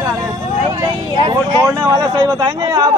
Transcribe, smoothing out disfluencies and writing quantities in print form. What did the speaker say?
नहीं, दौड़ने वाले सही बताएंगे आप।